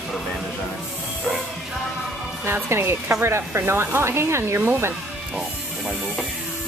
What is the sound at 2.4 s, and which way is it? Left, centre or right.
Speech, right.